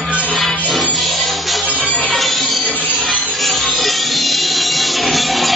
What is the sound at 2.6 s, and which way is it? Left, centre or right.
Music, left.